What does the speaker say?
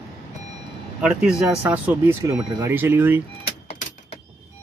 38,720 kilometre गाड़ी चली हुई।